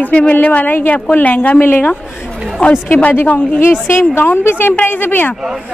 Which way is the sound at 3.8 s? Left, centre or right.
Left.